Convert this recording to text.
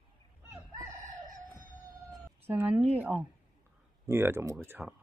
是俺女哦。女儿就没会唱。